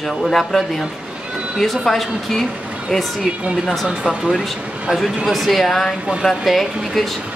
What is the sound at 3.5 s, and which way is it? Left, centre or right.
Speech, centre.